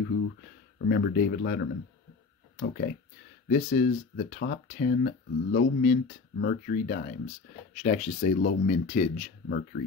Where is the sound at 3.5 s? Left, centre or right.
Left.